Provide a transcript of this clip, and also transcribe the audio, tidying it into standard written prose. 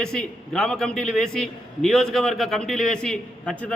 వేసి, గ్రామ కమిటీలు వేసి, నియోజకవర్గ కమిటీలు వేసి ఖచ్చితంగా.